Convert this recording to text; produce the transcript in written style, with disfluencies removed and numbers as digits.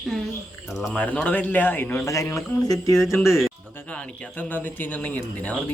കള്ളന്മാരൊന്നും ഇവിടെ വരില്ല. അതിന് വേണ്ട കാര്യങ്ങളൊക്കെ നമ്മൾ സെറ്റ് ചെയ്ത് വെച്ചിട്ടുണ്ട്. ഇതൊക്കെ കാണിക്കാത്ത എന്താന്ന് വെച്ച് കഴിഞ്ഞിട്ടുണ്ടെങ്കിൽ എന്തിനാ വെറുതെ.